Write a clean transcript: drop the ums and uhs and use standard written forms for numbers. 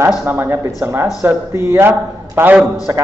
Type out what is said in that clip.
Namanya Bitselnas, setiap tahun.